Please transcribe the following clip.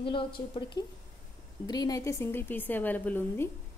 ఇందులో వచ్చేప్పటికి గ్రీన్ అయితే సింగిల్ పీసే అవైలబుల్ ఉంది.